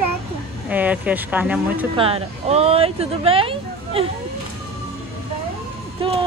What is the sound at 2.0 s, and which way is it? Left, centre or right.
Speech, centre.